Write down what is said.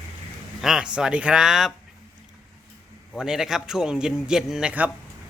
สวัสดีครับ วันนี้นะครับช่วงเย็นๆนะครับ